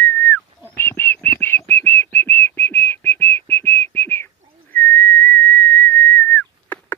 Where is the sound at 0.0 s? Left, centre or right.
Left.